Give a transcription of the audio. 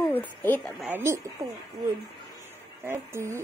Saya tak balik pun. Nanti.